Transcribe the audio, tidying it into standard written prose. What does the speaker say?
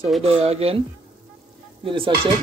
So we're there again. Give this a check.